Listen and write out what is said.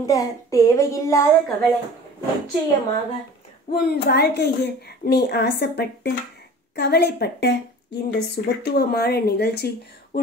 இந்த தேவையில்லாத கவலை நிச்சயமாக உன் வாழ்க்கையில் நீ ஆசைப்பட்டு கவலைப்பட்ட இந்த சுபத்துவமான நிகழ்ச்சி.